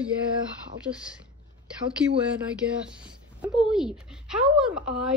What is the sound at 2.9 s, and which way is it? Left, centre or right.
A woman's voice, centre.